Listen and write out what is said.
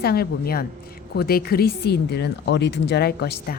상을 보면 고대 그리스인들은 어리둥절할 것이다.